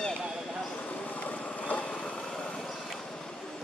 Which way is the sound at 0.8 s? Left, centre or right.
Left.